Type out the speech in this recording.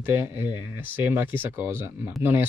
Sembra chissà cosa, ma non è.